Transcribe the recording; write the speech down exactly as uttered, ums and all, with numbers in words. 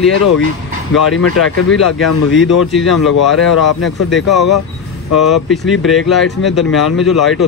Clear होगी। गाड़ी में ट्रैकर भी लग गया, मजीद और चीज़ें हम लगवा रहे हैं। और आपने अक्सर देखा होगा पिछली ब्रेक लाइट्स में दरमियान में जो लाइट।